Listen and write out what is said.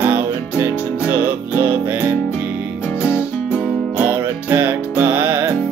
Our intentions of love and peace are attacked by